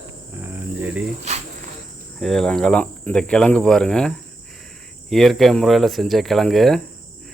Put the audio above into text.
5 அடி 7 அங்கலம். இந்த கிழங்கு பாருங்கள், இயற்கை முறையில் செஞ்ச கிழங்கு.